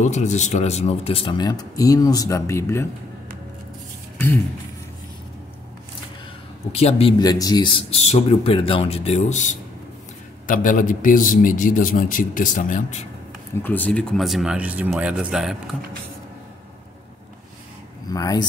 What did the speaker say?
Outras histórias do Novo Testamento, hinos da Bíblia, o que a Bíblia diz sobre o perdão de Deus, tabela de pesos e medidas no Antigo Testamento, inclusive com umas imagens de moedas da época, mais.